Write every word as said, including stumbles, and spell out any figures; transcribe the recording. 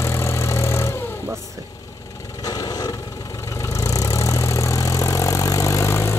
বাজছে।